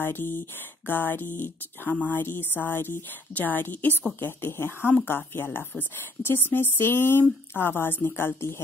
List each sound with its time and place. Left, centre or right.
0.0 s a woman's voice: left